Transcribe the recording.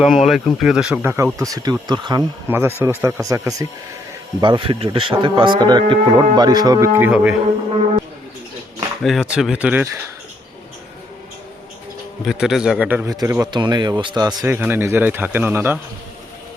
আসসালামু আলাইকুম প্রিয় দর্শক, ঢাকা উত্তর সিটি উত্তরখান মাজার চৌরাস্তার কাছাকাছি 12 ফিট রোডের সাথে 5 কাঠার একটি প্লট বাড়ি সহ বিক্রি হবে। এই হচ্ছে ভেতরে জায়গাটার ভেতরে বর্তমানে এই অবস্থা আছে। এখানে নিজেরাই থাকেন ওনারা।